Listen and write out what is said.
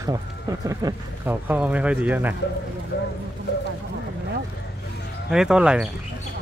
เขาข้อไม่ค่อยดีนะ อันนี้ต้นอะไรเนี่ย?